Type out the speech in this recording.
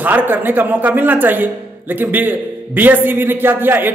करने का मौका मिलना चाहिए। लेकिन बीएसईबी ने क्या दिया?